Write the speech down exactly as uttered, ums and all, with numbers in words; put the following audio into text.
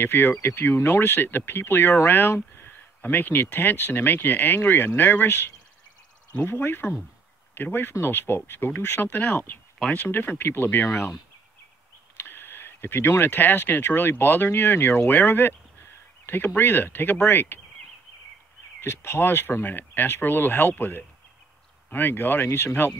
If you if you notice that the people you're around are making you tense and they're making you angry or nervous, move away from them. Get away from those folks. Go do something else. Find some different people to be around. If you're doing a task and it's really bothering you and you're aware of it, take a breather, take a break. Just pause for a minute. Ask for a little help with it. All right, God, I need some help.